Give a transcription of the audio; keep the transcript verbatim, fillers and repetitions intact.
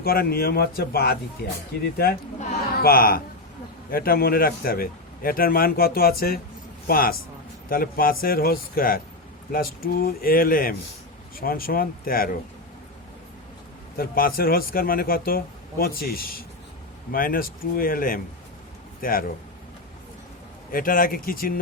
করার নিয়ম হচ্ছে বা দিতে হয়। কি দিতে হয়? বা। এটা মনে রাখতে হবে। এটার মান কত আছে? পাঁচ। তাহলে পাঁচের whole square plus two L M সমান সমান তেরো। তাহলে পাঁচের হোল স্কোয়ার মানে কত? পঁচিশ minus two L M তেরো। এটার আগে কি চিহ্ন?